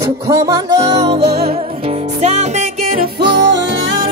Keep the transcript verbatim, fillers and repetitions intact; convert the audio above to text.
So come on over, stop making a fool.